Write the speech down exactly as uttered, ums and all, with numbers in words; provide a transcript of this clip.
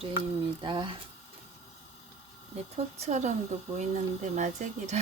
입니다. 네, 토처럼도 보이는데 마제기라.